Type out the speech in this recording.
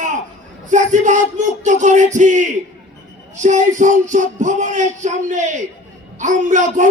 ফ্যাসিবাদ মুক্ত করেছি, সেই সংসদ ভবনের সামনে আমরা।